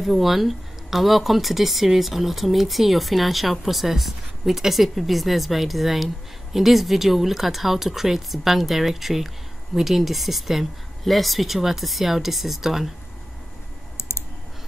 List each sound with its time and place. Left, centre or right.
0.0 s speech: centre
13.9 s clicking: left